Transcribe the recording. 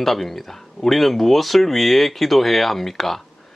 정답입니다. 우리는 무엇을 위해 기도해야 합니까?